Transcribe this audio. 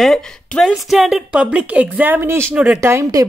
12th standard public எக்ஸாமினேஷனோட time table.